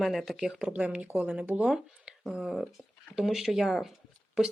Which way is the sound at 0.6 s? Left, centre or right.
Right.